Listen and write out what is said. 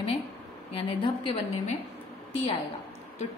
में, यानी धप के बनने में टी आएगा। तो।